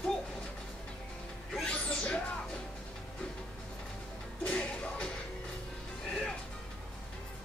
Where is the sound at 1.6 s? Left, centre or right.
Left.